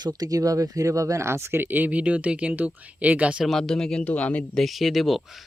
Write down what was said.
শক্তি কীভাবে ফিরে পাবেন আজকের এই ভিডিওতে কিন্তু এই গাছের মাধ্যমে কিন্তু আমি দেখিয়ে দেব।